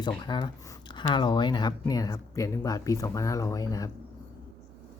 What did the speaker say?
2500นะครับเนี่ยนะครับเหรียญ1 บาทปี 2500นะครับ